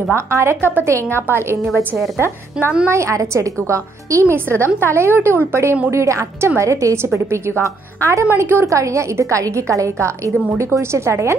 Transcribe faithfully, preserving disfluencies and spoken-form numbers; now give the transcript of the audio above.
അരക്കപ്പ് തേങ്ങാപ്പാൽ എന്നിവ ചേർത്ത് നന്നായി അരച്ചെടുക്കുക. ഈ മിശ്രിതം തലയോട്ടി ഉൾപ്പെടെ മുടിയുടെ അറ്റം വരെ തേച്ച് പിടിപ്പിക്കുക. അരമണിക്കൂർ കഴിഞ്ഞ് ഇത് കഴുകിക്കളയുക. ഇത് മുടി കൊഴിച്ചിൽ തടയാൻ.